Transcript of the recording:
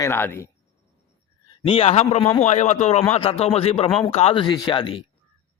అది నీ అహం బ్రహ్మము అయమత్వ బ్రహ్మ తత్వమసి బ్రహ్మము కాదు శిష్యాది.